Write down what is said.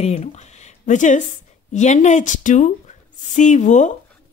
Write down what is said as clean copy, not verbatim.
தெரியணும், which is NH2COH.